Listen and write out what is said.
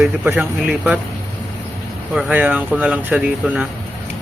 Pwede pa siyang ilipat or hayaan ko na lang siya dito na.